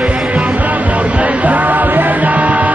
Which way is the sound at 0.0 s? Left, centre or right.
Right.